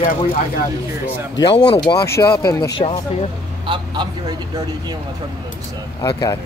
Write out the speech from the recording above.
Yeah, I got it. Do y'all want to wash up in the shop here? I'm going to get dirty again when I turn the loose. So. Okay.